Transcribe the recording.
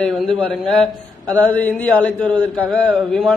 வந்து பாருங்க, அதாவது இந்தியா அழைத்து வருவதற்காக விமான.